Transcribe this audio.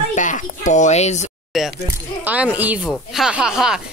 Back, boys. I'm evil. Ha ha ha.